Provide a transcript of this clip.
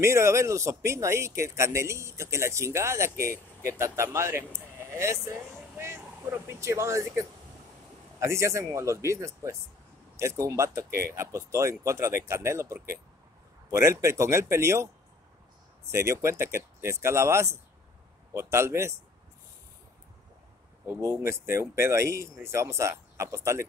Miro a ver los opino ahí, que el Canelito, que la chingada, que tanta madre. Ese, bueno, puro pinche, vamos a decir que así se hacen los business, pues. Es como un vato que apostó en contra de Canelo porque con él peleó, se dio cuenta que es calabaza, o tal vez hubo un pedo ahí, dice, vamos a apostarle.